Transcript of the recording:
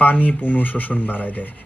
পানি পুনঃশোষণ বাড়ায় দেয়।